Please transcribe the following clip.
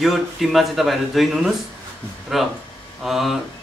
यो टिममा चाहिँ तपाईँहरू जोइन हुनुहोस् र।